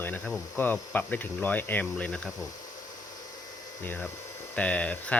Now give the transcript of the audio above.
นะครับผมก็ปรับได้ถึง100 แอมป์เลยนะครับผม นี่นะครับแต่ค่า